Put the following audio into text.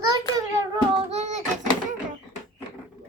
Onları da getirsene.